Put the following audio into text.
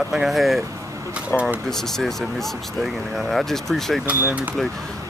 I think I had good success at Mississippi State, and I just appreciate them letting me play.